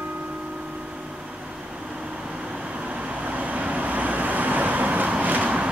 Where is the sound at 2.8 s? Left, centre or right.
Right.